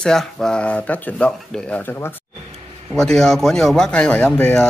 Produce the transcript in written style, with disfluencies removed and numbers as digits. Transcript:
Xe và test chuyển động để cho các bác. Và thì có nhiều bác hay hỏi em về.